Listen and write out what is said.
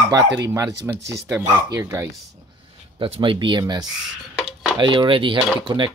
Battery management system right here, guys. That's my BMS. I already have the connect.